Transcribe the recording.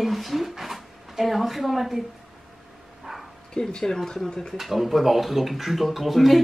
Une fille, elle est rentrée dans ma tête. Ok, une fille, elle est rentrée dans ta tête. Ah, mon pote, elle va rentrer dans ton cul, toi. Comment ça? Mais